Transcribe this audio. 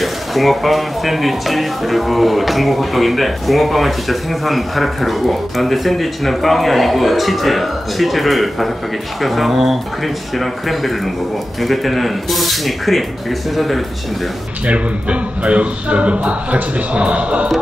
붕어빵, 샌드위치, 그리고 중국 호떡인데 붕어빵은 진짜 생선 타르타르고, 그런데 샌드위치는 빵이 아니고 치즈예요. 치즈를 바삭하게 튀겨서 크림치즈랑 크랜베리를 넣은 거고, 여기 때는 포르치니 크림, 이렇게 순서대로 드시면 돼요. 얇은데, 아, 여기 같이 드시는 거예요.